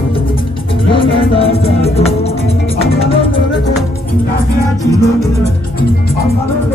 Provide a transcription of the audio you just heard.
Ló lè lọ́jà tó. Ọ̀pọ̀ ló lè rẹ́kọ̀ọ́, káfíńtì ló lè rẹ̀. Ọ̀pọ̀ ló lè.